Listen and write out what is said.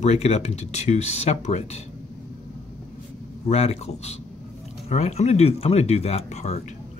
Break it up into two separate radicals. All right, I'm going to do that part.